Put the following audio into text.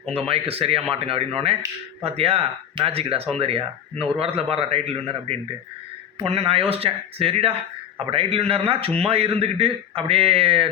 உங்கள் மைக்கு சரியாக மாட்டுங்க அப்படின்னோடனே, பார்த்தியா மேஜிக்டா சௌந்தர்யா, இன்னும் ஒரு வாரத்தில் பாடுறா டைட்டில் வின்னர் அப்படின்ட்டு. உடனே நான் யோசித்தேன், சரிடா அப்போ டைட்டில் வின்னர்னால் சும்மா இருந்துக்கிட்டு அப்படியே.